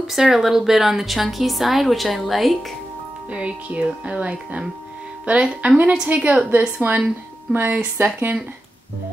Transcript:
Hoops are a little bit on the chunky side, which I like. Very cute. I like them. But I'm gonna take out this one, my second.